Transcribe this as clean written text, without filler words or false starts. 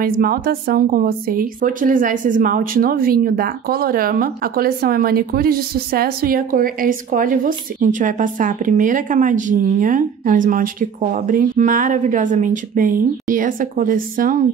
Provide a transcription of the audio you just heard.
Esmaltação com vocês. Vou utilizar esse esmalte novinho da Colorama. A coleção é Manicures de Sucesso e a cor é Escolhe Você. A gente vai passar a primeira camadinha. É um esmalte que cobre maravilhosamente bem. E essa coleção